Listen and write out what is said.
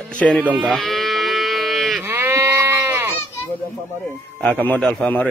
Seeni ɗon ga. A ka Modi Alpha Maro.